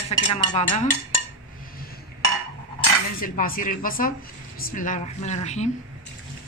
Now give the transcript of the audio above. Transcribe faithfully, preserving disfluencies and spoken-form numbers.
كده مع بعضها. ننزل بعصير البصل. بسم الله الرحمن الرحيم.